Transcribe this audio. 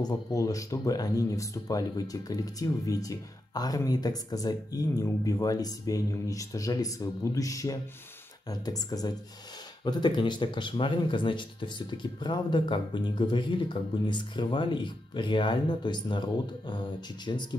Пола, чтобы они не вступали в эти коллективы, в эти армии, так сказать, и не убивали себя, и не уничтожали свое будущее, так сказать. Вот это, конечно, кошмарненько, значит, это все-таки правда, как бы ни говорили, как бы ни скрывали, их реально, то есть народ чеченский.